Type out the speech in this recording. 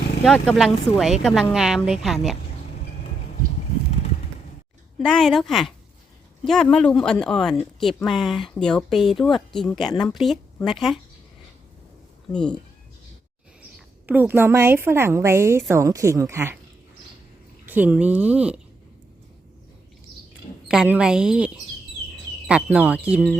ยอดกำลังสวยกำลังงามเลยค่ะเนี่ย ได้แล้วค่ะ ยอดมะรุมอ่อนๆ เก็บมาเดี๋ยวไปลวกกินกับน้ำพริกนะคะ นี่ ปลูกหน่อไม้ฝรั่งไว้สองเข่งค่ะ เข่งนี้ กันไว้ตัดหน่อกิน